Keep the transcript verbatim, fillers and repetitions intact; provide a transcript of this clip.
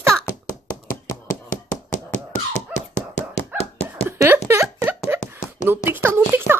た。乗ってきた、乗ってきた。